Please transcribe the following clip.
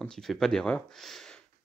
Quand il fait pas d'erreur.